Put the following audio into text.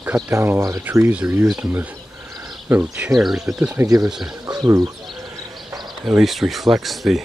Cut down a lot of trees or used them as little chairs, but this may give us a clue. At least reflects the